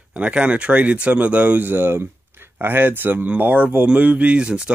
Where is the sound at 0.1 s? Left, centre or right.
Right.